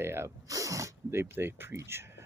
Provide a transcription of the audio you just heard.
They preach.